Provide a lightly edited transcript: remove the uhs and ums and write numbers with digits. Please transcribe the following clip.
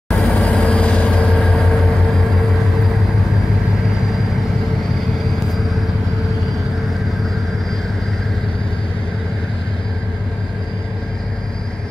(no speech)